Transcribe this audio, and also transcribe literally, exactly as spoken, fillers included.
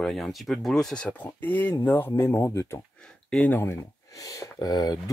Voilà, il y a un petit peu de boulot, ça, ça prend énormément de temps. Énormément. Euh,